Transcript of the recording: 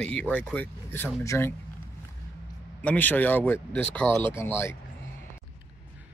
To eat right quick, get something to drink. Let me show y'all what this car looking like.